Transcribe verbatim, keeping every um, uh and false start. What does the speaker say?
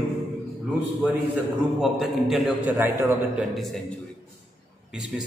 Bloomsbury is a group of the intellectual writer of the twentieth century. વીસમી.